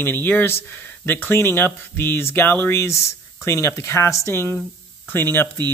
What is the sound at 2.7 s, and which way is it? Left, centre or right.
Speech, left.